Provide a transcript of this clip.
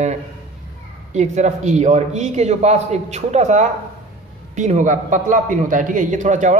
एक तरफ ई, और ई के जो पास एक छोटा सा पिन होगा, पतला पिन होता है, ठीक है। ये थोड़ा चौड़ा।